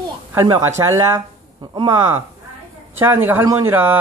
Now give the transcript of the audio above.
할머니하고 같이 할래? 엄마, 채안이가 할머니랑.